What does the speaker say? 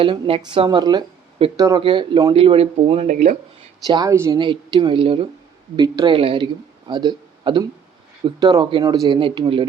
Next സമ്മറിൽ Victor റോക്കെ loan deal വഴി പോകുന്നുണ്ടെങ്കിൽ ചാവി ചെയ്യുന്ന ഏറ്റവും വലിയൊരു ബിട്രയലായിരിക്കും അത്. അതും വിക്ടർ റോക്കിനോട് ചെയ്യുന്ന ഏറ്റവും വലിയൊരു.